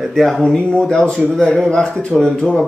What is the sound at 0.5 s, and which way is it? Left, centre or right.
Speech, centre.